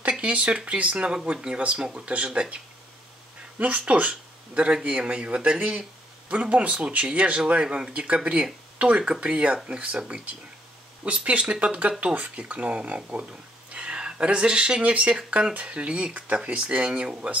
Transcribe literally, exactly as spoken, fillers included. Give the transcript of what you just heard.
Такие сюрпризы новогодние вас могут ожидать. Ну что ж, дорогие мои водолеи, в любом случае я желаю вам в декабре только приятных событий, успешной подготовки к Новому году, разрешения всех конфликтов, если они у вас.